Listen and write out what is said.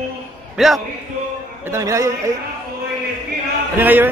Mira. Ahí también, mira ahí, ahí. También ahí, ve.